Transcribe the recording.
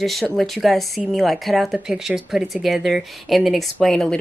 Just let you guys see me like cut out the pictures, put it together, and then explain a little.